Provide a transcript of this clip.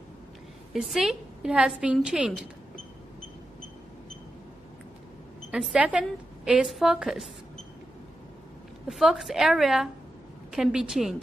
You see, it has been changed. And second is focus. The focus area can be changed.